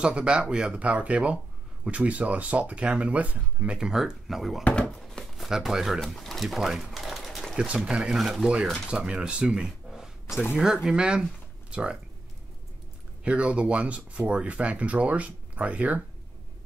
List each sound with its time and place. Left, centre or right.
0.0 s speech: right
0.8 s speech: right
3.7 s speech: centre
4.6 s speech: left
5.2 s a sound: centre
5.5 s speech: centre
6.1 s a sound: centre
7.5 s speech: right
8.1 s speech: centre
8.8 s speech: centre
13.2 s speech: right